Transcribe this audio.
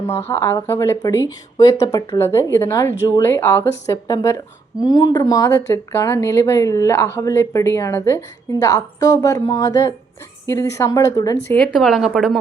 அகவிலைப்படி உயர்த்தப்பட்டுள்ளது. இதனால் ஜூலை, ஆகஸ்ட், செப்டம்பர் 3 மாதத்திற்கான நிலுவையிலுள்ள அகவிலைப்படியானது இந்த அக்டோபர் மாத இறுதி சம்பளத்துடன் சேர்த்து வழங்கப்படும்.